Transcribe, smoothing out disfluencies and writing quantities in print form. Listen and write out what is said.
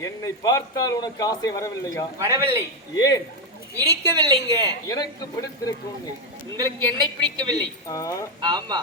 என்னை பார்த்தால் உனக்கு ஆசை வரவில்லையா? வரவில்லை. ஏன்? பிடிக்கவில்லைங்க. எனக்கு பிடித்திருக்கு உன்னை. உங்களுக்கு என்னை பிடிக்கவில்லை. ஆ. ஆமா.